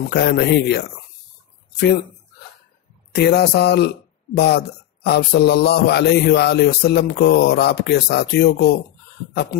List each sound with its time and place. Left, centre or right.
0.1 s a man's voice: left
3.2 s a man's voice: left